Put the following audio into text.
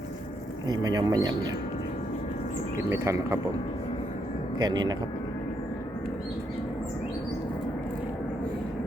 นี่มายำมายำเนี่ย กินไม่ทันนะครับผม แค่นี้นะครับ